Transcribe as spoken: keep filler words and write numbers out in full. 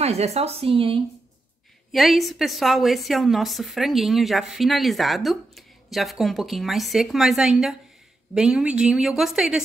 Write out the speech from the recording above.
Mas é salsinha, hein? E é isso, pessoal. Esse é o nosso franguinho já finalizado. Já ficou um pouquinho mais seco, mas ainda bem umidinho. E eu gostei desse.